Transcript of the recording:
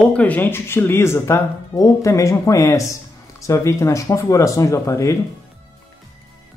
Pouca gente utiliza, tá? Ou até mesmo conhece. Você vai vir aqui nas configurações do aparelho.